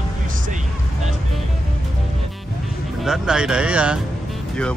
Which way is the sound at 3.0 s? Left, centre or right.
Centre.